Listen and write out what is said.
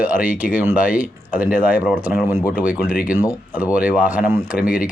അറിയിക്കുകയുണ്ടായി. അതിന്റേതായ പ്രവർത്തനങ്ങൾ മുൻപോട്ട് പോയിക്കൊണ്ടിരിക്കുന്നു. അതുപോലെ വാഹനം ക്രമീകരിക്കുന്ന.